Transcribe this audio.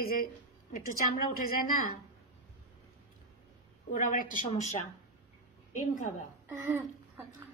এই যে একটু চামড়া উঠে যায় না, ওর আবার একটা সমস্যা। ডিম খাবা।